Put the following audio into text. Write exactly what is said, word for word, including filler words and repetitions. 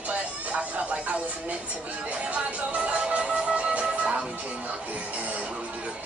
But I felt like I was meant to be there. Finally came out there and really did a